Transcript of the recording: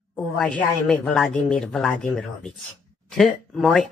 Уважаемый Владимир Владимирович, ты мой.